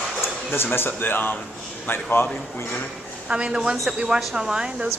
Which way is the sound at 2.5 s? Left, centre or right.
Left.